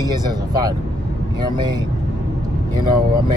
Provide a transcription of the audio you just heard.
He is as a fighter. You know what I mean? You know, I mean,